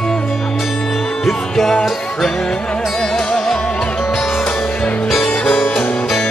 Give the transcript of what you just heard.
You've got a friend.